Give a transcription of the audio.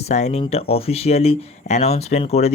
সাইনিংটা officially announcement করে।